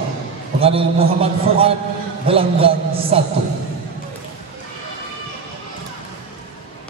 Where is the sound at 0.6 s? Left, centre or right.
Centre.